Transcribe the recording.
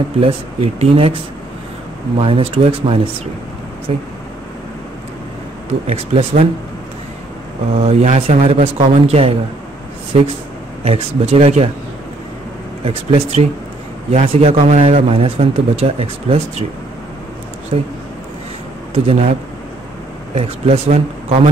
Plus 18x minus 2x minus 3, सही। तो x plus 1, यहाँ से हमारे पास कॉमन क्या आएगा, 6x, बचेगा क्या, x plus 3। यहाँ से क्या कॉमन आएगा, -1, तो बचा x plus 3, सही। तो जनाब x plus 1 common.